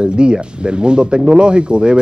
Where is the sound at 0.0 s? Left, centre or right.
Right.